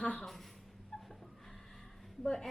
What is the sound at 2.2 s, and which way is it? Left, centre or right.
Speech, centre.